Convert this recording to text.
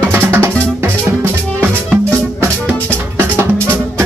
(no speech)